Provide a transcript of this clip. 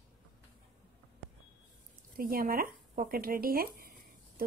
तो ये हमारा पॉकेट रेडी है। तो।